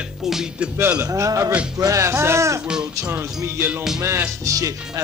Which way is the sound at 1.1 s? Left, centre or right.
Right.